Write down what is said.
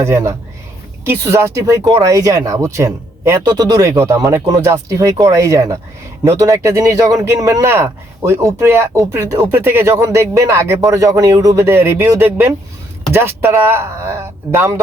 যায় না, কিছু জাস্টিফাই করাই যায় না, বুঝছেন? এত তো দূরের কথা, মানে কোনো জাস্টিফাই করাই যায় না। নতুন একটা জিনিস যখন কিনবেন না, ওই উপরে উপরে উপরে থেকে যখন দেখবেন, আগে পরে যখন ইউটিউবে রিভিউ দেখবেন, জাস্ট তারা দাম।